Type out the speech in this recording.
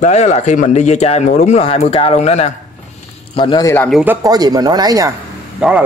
Tế là khi mình đi ve chai mua đúng là 20k luôn đó nè. Mình thì làm YouTube có gì mình nói nấy nha. Đó là.